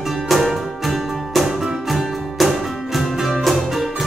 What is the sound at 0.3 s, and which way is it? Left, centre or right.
Music, centre.